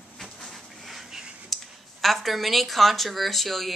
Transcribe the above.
After many controversial